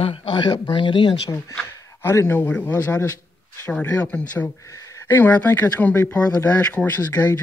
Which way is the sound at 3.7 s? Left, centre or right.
Centre.